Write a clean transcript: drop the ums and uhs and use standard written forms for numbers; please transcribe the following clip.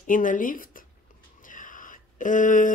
Иннолифт.